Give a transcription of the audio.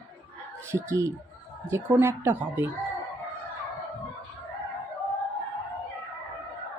সিকি, যে কোনো একটা হবে।